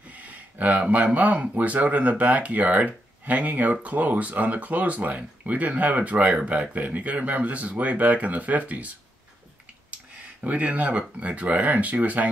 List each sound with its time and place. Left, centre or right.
0.1 s speech: right
10.4 s speech: right